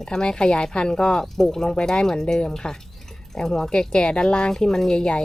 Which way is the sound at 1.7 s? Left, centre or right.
Left.